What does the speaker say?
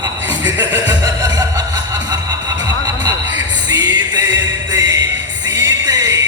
ಸೀತೆಯಂತೆ Sita.